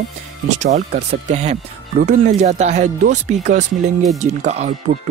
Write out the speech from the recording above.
Install कर सकते हैं। ब्लूटूथ मिल जाता है, दो स्पीकर्स मिलेंगे जिनका आउटपुट।